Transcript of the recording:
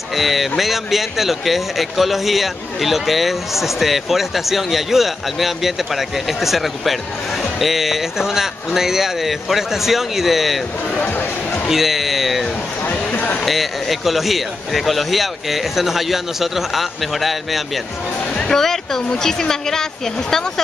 Medio ambiente, lo que es ecología y lo que es forestación y ayuda al medio ambiente para que este se recupere. Esta es una idea de forestación y de ecología, que esto nos ayuda a nosotros a mejorar el medio ambiente. Roberto, muchísimas gracias. Estamos